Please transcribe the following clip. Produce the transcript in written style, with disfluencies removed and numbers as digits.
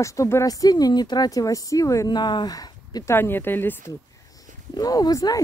Чтобы растение не тратило силы на питание этой листвы. Ну, вы знаете,